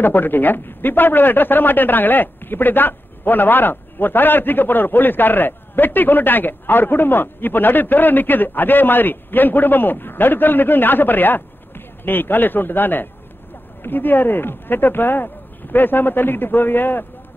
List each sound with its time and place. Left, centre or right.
0.0 s speech: left